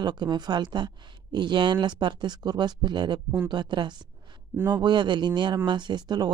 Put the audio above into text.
Lo que me falta, y ya en las partes curvas pues le haré punto atrás. No voy a delinear más esto, lo